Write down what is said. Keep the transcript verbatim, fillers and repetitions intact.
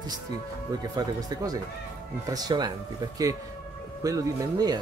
Artisti, voi che fate queste cose impressionanti, perché quello di Mennea.